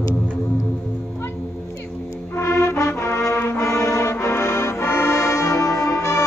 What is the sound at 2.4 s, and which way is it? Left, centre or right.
Music, left.